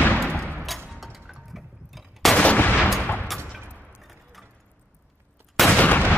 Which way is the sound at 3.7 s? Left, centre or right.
Left.